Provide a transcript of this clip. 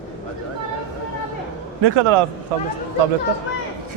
Ne kadar abi tabletler?